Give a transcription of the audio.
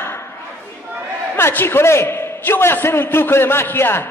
Machicolé. Yo voy a hacer un truco de magia.